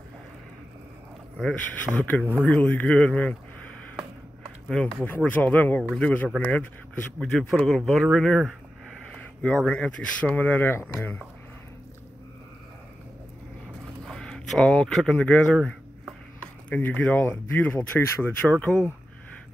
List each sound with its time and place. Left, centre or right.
1.5 s speech: centre
4.6 s speech: centre
5.0 s speech: left
7.2 s speech: centre
9.1 s a sound: centre
9.8 s speech: centre; by 11.1 s left
14.0 s speech: centre
16.6 s speech: left